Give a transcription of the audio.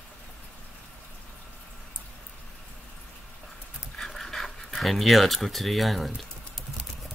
And yeah, let's go to the island.